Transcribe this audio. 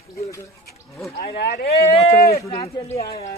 আরে আরে।